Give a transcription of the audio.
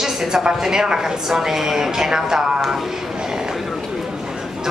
Senza parte nera è una canzone che è nata.